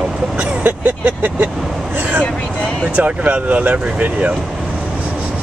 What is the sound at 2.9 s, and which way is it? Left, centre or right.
Speech, right.